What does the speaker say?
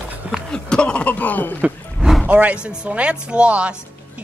Boom, boom, boom. All right, since Lance lost, he